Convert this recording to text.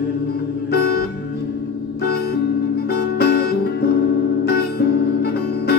(no speech)